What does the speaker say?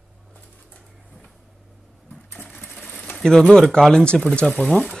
இது வந்து ஒரு 1/4 இன்ச்சு பிடிச்சா போதும்.